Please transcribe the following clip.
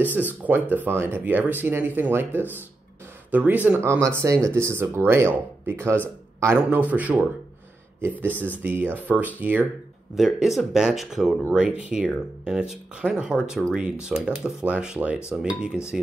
This is quite the find. Have you ever seen anything like this? The reason I'm not saying that this is a grail, because I don't know for sure if this is the first year. There is a batch code right here, and it's kind of hard to read, so I got the flashlight, so maybe you can see.